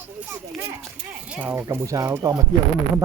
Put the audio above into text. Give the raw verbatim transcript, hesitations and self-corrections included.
ชาวกัมพูชาเขาก็มาเที่ยวก็เหมือนคน